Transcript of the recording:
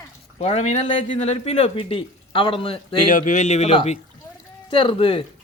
പുഴമീനല്ലേ ചേച്ചി? ഇന്നലെ ഒരു പിലോപ്പി കിട്ടി അവിടെ നിന്ന്. പിലോപ്പി, വലിയ പിലോപ്പി. ചെറുത്.